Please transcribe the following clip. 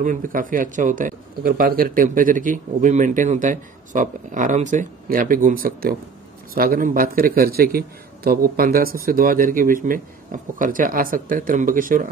भी काफ़ी अच्छा होता है। अगर बात करें टेम्परेचर की, वो भी मेंटेन होता है। सो आप आराम से यहाँ पे घूम सकते हो। सो अगर हम बात करें खर्चे की, तो आपको 1500 से 2000 के बीच में आपको खर्चा आ सकता है त्र्यंबकेश्वर।